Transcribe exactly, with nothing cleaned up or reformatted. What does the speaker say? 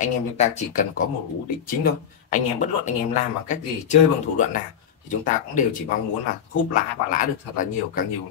Anh em chúng ta chỉ cần có một mục đích chính thôi. Anh em bất luận anh em làm bằng cách gì, chơi bằng thủ đoạn nào thì chúng ta cũng đều chỉ mong muốn là húp lá và lá được thật là nhiều, càng nhiều.